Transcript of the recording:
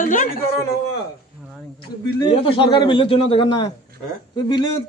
ইয়ে তো সরকারি বিল্ডিং তুই না দেখেন না।